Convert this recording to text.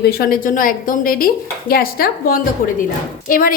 পরিবেশনের জন্য একদম রেডি। গ্যাসটা বন্ধ করে দিলাম। এবার।